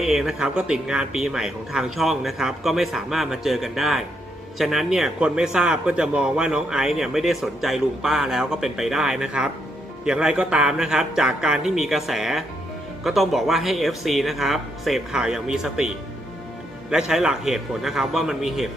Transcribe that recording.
เองนะครับก็ติดงานปีใหม่ของทางช่องนะครับ ก็ไม่สามารถมาเจอกันได้ ฉะนั้นเนี่ยคนไม่ทราบก็จะมองว่าน้องไอซ์เนี่ยไม่ได้สนใจลุงป้าแล้วก็เป็นไปได้นะครับ อย่างไรก็ตามนะครับ จากการที่มีกระแส ก็ต้องบอกว่าให้ FC นะครับเสพข่าวอย่างมีสติ และใช้หลักเหตุผลนะครับว่ามันมีเหตุ